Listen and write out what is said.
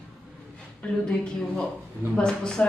Люди, які його безпосередньо.